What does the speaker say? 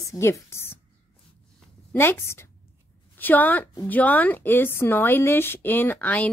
Gifts. Next, John ist neulich in